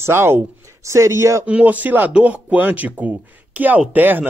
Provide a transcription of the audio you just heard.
Sal seria um oscilador quântico que alterna